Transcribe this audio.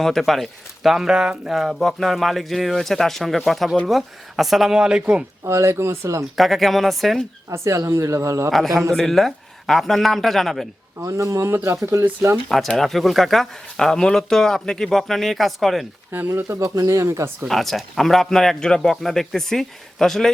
হতে পারে। তো আমরা বকনার মালিক যিনি রয়েছে তার সঙ্গে কথা বলবো। আসসালামু আলাইকুম। ওয়ালাইকুম আসসালাম। কাকা কেমন আছেন? আছি আলহামদুলিল্লাহ ভালো। আপনি কেমন আছেন? আলহামদুলিল্লাহ। আপনার নামটা জানাবেন। আমার নাম মোহাম্মদ রাফিকুল ইসলাম। আচ্ছা রাফিকুল কাকা, মূলত আপনি কি বকনা নিয়ে কাজ করেন? হ্যাঁ, মূলত বকনা নিয়ে আমি কাজ করি। আচ্ছা, আমরা আপনার এক জোড়া বকনা দেখতেছি। তো আসলে